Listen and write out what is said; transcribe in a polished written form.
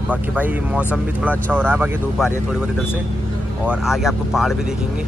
बाकी भाई मौसम भी थोड़ा अच्छा हो रहा है, बाकी धूप आ रही है थोड़ी बहुत इधर से, और आगे आपको पहाड़ भी दिखेंगे।